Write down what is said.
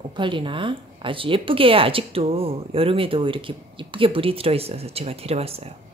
오팔리나 아주 예쁘게 아직도 여름에도 이렇게 예쁘게 물이 들어있어서 제가 데려왔어요.